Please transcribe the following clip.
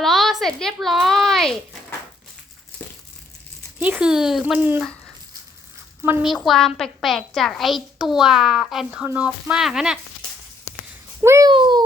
ล้อเสร็จเรียบร้อย นี่คือมันมีความแปลกๆจากไอตัวแอนโทนอฟมากนะน่ะ วิว